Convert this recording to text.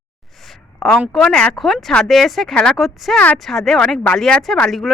অঙ্কন এখন ছাদে এসে খেলা করছে, আর ছাদে অনেক বালি আছে, বালিগুলো।